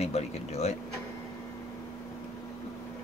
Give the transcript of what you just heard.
Anybody can do it.